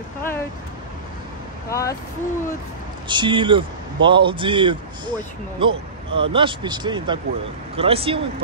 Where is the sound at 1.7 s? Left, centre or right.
Centre.